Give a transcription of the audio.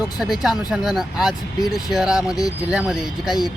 लोकसभेच्या अनुषंगानं आज बीड शहरामध्ये, जिल्ह्यामध्ये जी काही